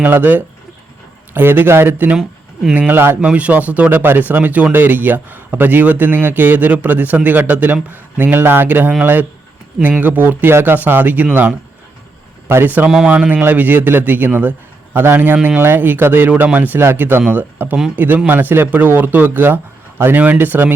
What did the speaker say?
നിങ്ങളത് ഏത് കാര്യത്തിനും നിങ്ങൾ ആത്മവിശ്വാസത്തോടെ പരിശ്രമിച്ചുകൊണ്ടേയിരിക്കുക. അപ്പോൾ ജീവിതത്തിൽ നിങ്ങൾക്ക് ഏതൊരു പ്രതിസന്ധി ഘട്ടത്തിലും നിങ്ങളുടെ ആഗ്രഹങ്ങളെ നിങ്ങൾക്ക് പൂർത്തിയാക്കാൻ സാധിക്കുന്നതാണ്. പരിശ്രമമാണ് നിങ്ങളെ വിജയത്തിലെത്തിക്കുന്നത്. അതാണ് ഞാൻ നിങ്ങളെ ഈ കഥയിലൂടെ മനസ്സിലാക്കി തന്നത്. അപ്പം ഇത് മനസ്സിലെപ്പോഴും ഓർത്തു വെക്കുക, അതിനുവേണ്ടി.